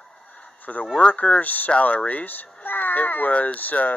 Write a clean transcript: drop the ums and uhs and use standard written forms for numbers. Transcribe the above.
For the workers' salaries, it was